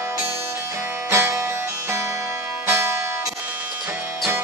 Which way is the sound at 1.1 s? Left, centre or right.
Right.